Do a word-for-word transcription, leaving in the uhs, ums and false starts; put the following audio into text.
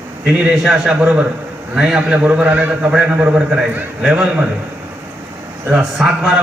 तिन्ही रेषा अशा बरोबर नाही, आपल्या बरोबर आल्या तर कपड्यांना बरोबर करायच्या लेवलमध्ये. तर सात बारा.